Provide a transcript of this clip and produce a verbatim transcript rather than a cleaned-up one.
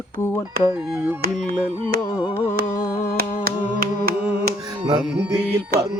ക്കുവാൻ കഴിയുകില്ലല്ലോ. നന്ദിയിൽ.